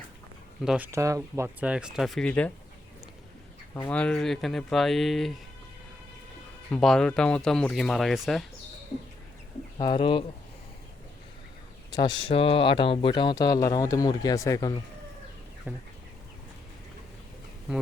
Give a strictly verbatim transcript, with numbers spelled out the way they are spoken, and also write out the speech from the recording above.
দশটা বাচ্চা extra free দেয়। আমার এখানে প্রায় বারোটা মতো মুরগি মারা গেছে, আরও চারশো আটানব্বইটা মতো আল্লাহর মতো মুরগি আছে এখনো এখানে।